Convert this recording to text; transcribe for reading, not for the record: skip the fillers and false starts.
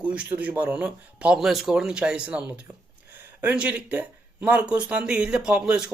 Uyuşturucu baronu Pablo Escobar'ın hikayesini anlatıyor. Öncelikle Narcos'tan değil de Pablo Escobar.